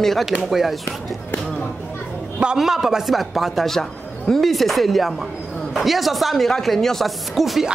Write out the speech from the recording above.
Miracle moko ya Yesu te. Bamapa basi bapartagea, mbisi ese eliama. Yesu asala miracle nyonso, akufi.